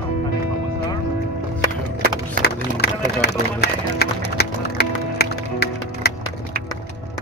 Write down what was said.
Sanding kha.